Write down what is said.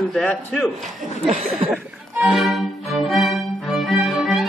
That too.